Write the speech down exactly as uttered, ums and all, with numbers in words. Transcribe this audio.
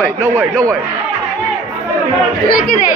No way, no way. Look at that.